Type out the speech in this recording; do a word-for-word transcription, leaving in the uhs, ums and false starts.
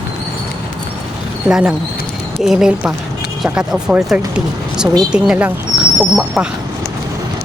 Wala nang email pa. Siya cut off four thirty. So waiting na lang. Ugma pa.